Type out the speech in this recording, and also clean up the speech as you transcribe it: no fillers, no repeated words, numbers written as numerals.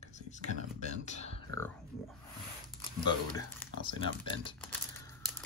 Because he's kind of bent, or bowed. I'll say not bent.